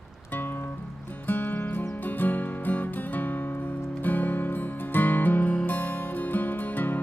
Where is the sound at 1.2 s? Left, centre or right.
Left.